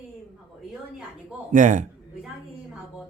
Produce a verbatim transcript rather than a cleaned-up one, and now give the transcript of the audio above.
하고 의원이 아니고 네. 의장님하고.